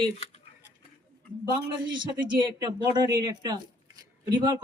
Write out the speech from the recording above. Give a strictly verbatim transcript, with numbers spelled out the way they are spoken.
বাংলাদেশের সাথে যে একটা বর্ডারের একটা রিভার।